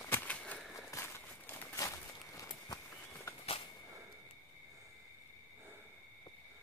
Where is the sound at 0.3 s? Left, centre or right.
Centre.